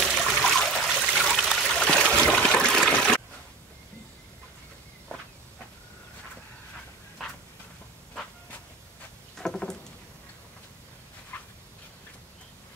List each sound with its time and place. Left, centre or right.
0.0 s trickle: centre
2.7 s water: centre
9.4 s rowboat: centre
11.3 s a sound: left